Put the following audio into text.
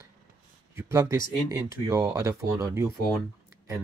You plug this in into your other phone or new phone, and